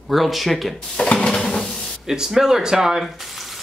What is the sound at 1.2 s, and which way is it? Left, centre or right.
Stir, centre.